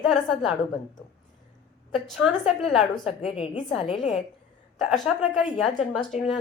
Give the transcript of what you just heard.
असा लाडू बनतो. तर छान असे आपले लाडू सगळे रेडी झालेले आहेत. तर अशा प्रकारे या जन्माष्टमीला.